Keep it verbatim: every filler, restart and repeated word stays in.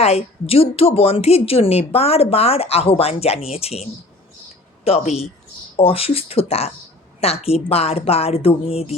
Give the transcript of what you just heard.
যুদ্ধ বন্ধের জন্যে বারবার আহ্বান জানিয়েছেন, তবে অসুস্থতা তাকে বারবার দমিয়ে দিয়ে।